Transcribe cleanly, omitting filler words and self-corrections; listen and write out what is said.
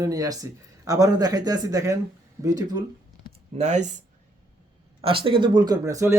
নিয়ে আসছি। আবারও দেখাইতে আসি, দেখেন বিউটিফুল, নাইস। আসতে কিন্তু ভুল করবেন না, চলে।